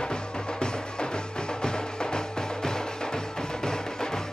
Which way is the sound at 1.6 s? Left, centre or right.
Centre.